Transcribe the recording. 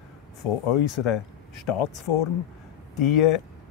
Von unserer Staatsform, die